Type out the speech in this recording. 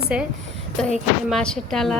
তো এখানে মাছের ডাল।